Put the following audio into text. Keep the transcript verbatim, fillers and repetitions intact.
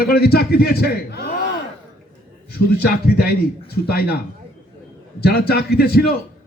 কি চাকরি দিয়েছে? শুধু চাকরি দেয়নি, শুধু তাই না, যারা চাকরিতে ছিল।